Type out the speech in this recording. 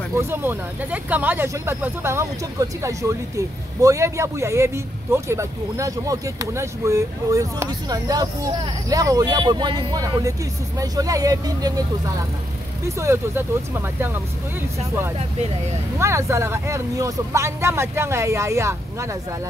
Ozomona, nazali camarade ya Joli. Bato bazobanga mocoki kotika Joli te. Boyebi, abuya ayebi, toke batournage, omwa oke tournage boye, ezongisu na ndako, lere oya boye, mwani mwana oleki lisusu. Mais Joli ayebi ndenge tozalaka. Biso oyo toza, toyotima matanga mosusu, toye lisusu wapi. Ngai nazalaka heure nyonso, banda matanga ya yaya, ngai nazala.